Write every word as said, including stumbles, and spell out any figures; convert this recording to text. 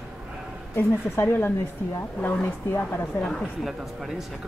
¿Es necesario la honestidad, la honestidad para ser artista? Y la transparencia.